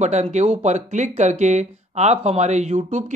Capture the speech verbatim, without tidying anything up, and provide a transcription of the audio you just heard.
Button के ऊपर click करके आप हमारे यूट्यूब की।